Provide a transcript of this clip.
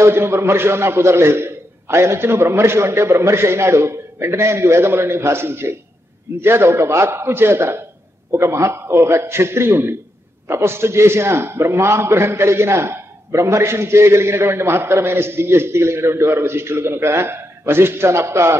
వచ్చి నువ్వు బ్రహ్మర్షి అన్నా కుదరలేదు. ఆయన వచ్చి నువ్వు బ్రహ్మర్షి అంటే బ్రహ్మర్షి అయినాడు. వెంటనే ఆయనకి వేదములన్నీ భాషించాయి. ఇంచేత ఒక వాక్కు చేత ఒక క్షత్రియుణ్ణి తపస్సు చేసిన బ్రహ్మానుగ్రహం కలిగిన బ్రహ్మర్షిని చేయగలిగినటువంటి మహత్తరమైన దివ్యశక్తి కలిగినటువంటి వారు వశిష్ఠులు కనుక వశిష్ఠ నప్త.